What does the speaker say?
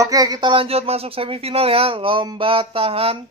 Oke, kita lanjut masuk semifinal ya. Lomba tahan.